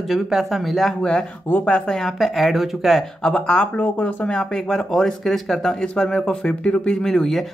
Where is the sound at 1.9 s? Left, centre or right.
Centre.